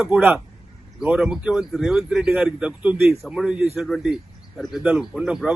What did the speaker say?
కూడా గౌరవ ముఖ్యమంత్రి రేవంత్ రెడ్డి గారికి దక్కుతుంది. సమన్వయం చేసినటువంటి మరి పెద్దలు పొన్నం.